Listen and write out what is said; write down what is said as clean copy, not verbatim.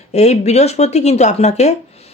এই বৃহস্পতি কিন্তু আপনাকে